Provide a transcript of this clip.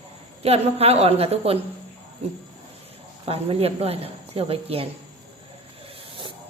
ยอดมะพร้าวอ่อนค่ะทุกคน ฝานมาเรียบร้อยแล้วเสี่ยวไปเจียน